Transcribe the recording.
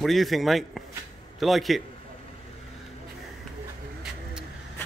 What do you think, mate? Do you like it?